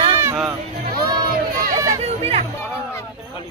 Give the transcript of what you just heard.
हा.